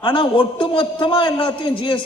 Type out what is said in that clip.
ஆனா ஒட்டு மொத்தமா எல்லாத்தையும் ஜிஎஸ்டி.